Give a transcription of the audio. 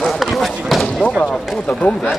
Dobra, kurde, do mnie.